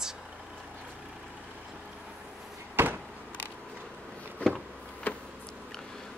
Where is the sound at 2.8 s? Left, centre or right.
Right.